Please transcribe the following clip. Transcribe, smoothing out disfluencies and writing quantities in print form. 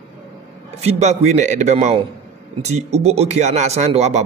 Feedback wei na ɛde bɛma wo. Nti wobɔ OK a, na asan de waba.